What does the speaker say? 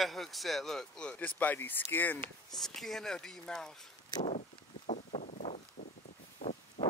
Hook set, look, look. Just by the skin of the mouth.